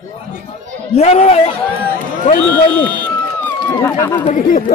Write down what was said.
ले रे भाई, कोई नहीं, कोई नहीं।